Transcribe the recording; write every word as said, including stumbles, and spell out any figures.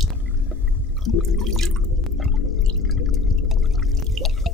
(no speech)